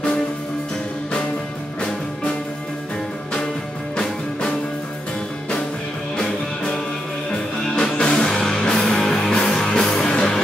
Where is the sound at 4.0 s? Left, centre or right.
Left.